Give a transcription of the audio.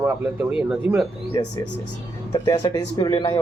आपल्याला तेवढी एनर्जी मिळत नाही. येस, तर त्यासाठी स्पिरुलिना.